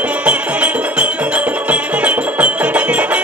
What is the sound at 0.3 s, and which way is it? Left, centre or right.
Music, right.